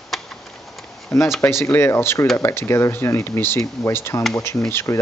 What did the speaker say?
And that's basically it. I'll screw that back together. You don't need to waste time watching me screw